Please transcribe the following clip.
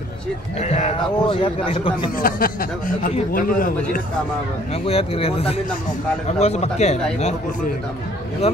Oh, yaad karega to. Humko yaad karega to. Aapko aaj pakka hai na?